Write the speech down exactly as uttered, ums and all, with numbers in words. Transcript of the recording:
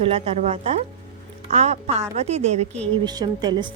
తర్వాత ఆ పార్వతీదేవికి ఈ విషయం తెలుస్తుంది.